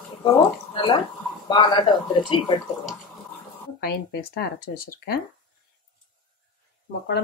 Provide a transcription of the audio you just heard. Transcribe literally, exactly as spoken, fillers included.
இப்போவும் நல்லா பாலாட்டம் வந்துருச்சு. இப்போ எடுத்துருவோம். ஃபைன் பேஸ்ட்டாக அரைச்சி வச்சுருக்கேன். நம்ம குழம்பு.